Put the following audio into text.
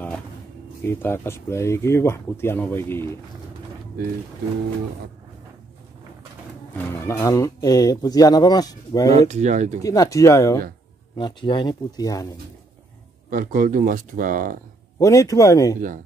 Kita ke sebelah iki, wah, putihan apa iki? Itu Nah, putihan apa, Mas? Nadia itu. Ini Nadia ya. Iya. Nadia ini putihan ini. Pergol itu, Mas, dua. Oh, ini dua ini. Iya.